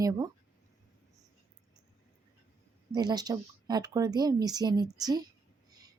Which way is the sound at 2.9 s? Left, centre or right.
Centre.